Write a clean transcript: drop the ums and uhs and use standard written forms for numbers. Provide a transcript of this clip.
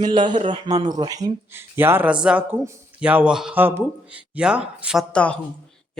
பிஸ்மில்லாஹிர் ரஹ்மானுர் ரஹீம். யா ரஸாக்கு, யா வஹாபு, யா ஃபத்தாஹு.